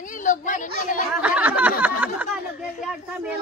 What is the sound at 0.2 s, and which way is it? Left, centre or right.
Speech, left.